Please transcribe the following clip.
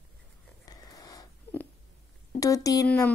2-3।